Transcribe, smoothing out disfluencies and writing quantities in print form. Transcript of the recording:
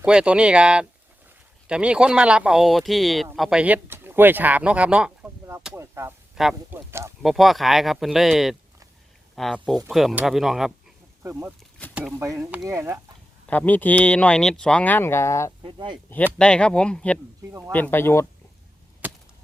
กล้วยตัวนี้ก็จะมีคนมารับเอาที่เอาไปเฮ็ดกล้วยฉาบเนาะครับเนาะ คนมารับกล้วยสาบ ครับ กล้วยสาบ บ่พอขายครับเพิ่นเลยปลูกเพิ่มครับพี่น้องครับ เพิ่มมาเพิ่มไปเรื่อยๆแล้ว ครับมีทีน้อยนิดสองงานก็ เฮ็ดได้ เฮ็ดได้ครับผมเฮ็ด ที่ว่างๆ เป็นประโยชน์